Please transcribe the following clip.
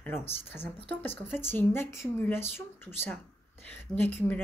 Alors c'est très important parce qu'en fait c'est une accumulation tout ça. Une accumulation.